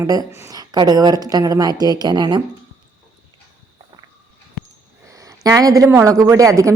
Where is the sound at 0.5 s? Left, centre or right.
Right.